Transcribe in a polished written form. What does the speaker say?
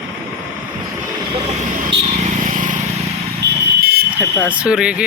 हे पहा, सूर्य.